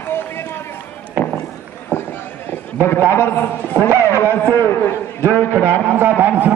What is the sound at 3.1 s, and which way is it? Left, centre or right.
A man's voice, left.